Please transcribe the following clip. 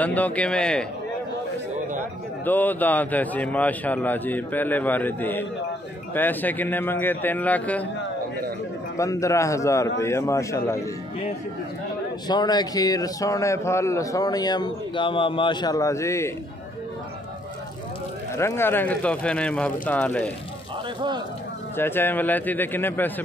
दंदों किवें? दो दांत है जी माशाअल्लाह जी, पहले बारे दी। पैसे किन्ने मंगे? 3,15,000 रुपये माशाअल्लाह जी। सोहने खीर, सोहने फल, सोहनियां गावां माशाअल्लाह जी। रंगा रंग तोहफे ने मुहब्बतां वाले। चाचा वलैती दे किन्ने पैसे?